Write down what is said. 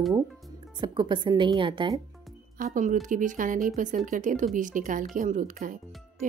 वो सबको पसंद नहीं आता है। आप अमरूद के बीज खाना नहीं पसंद करते हैं तो बीज निकाल के अमरूद खाएं। तो।